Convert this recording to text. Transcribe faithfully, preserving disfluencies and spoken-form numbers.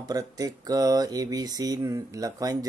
પ્રત્યેક એબીસી લખવાની.